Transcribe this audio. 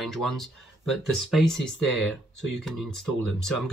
ones, but the space is there so you can install them. So I'm